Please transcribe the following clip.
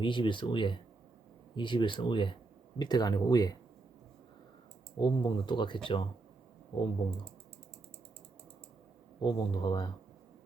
21선 위에, 21선 위에, 밑에가 아니고 위에. 5분봉도 똑같겠죠. 5분봉도. 5분봉도 봐봐요.